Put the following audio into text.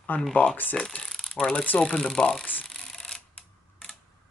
unbox it, or let's open the box.